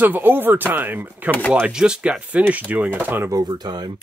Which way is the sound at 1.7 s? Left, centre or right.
Centre.